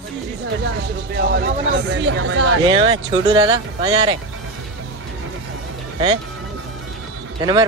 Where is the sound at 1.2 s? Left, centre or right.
Right.